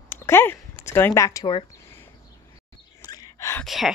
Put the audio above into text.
Okay, it's going back to her. Okay.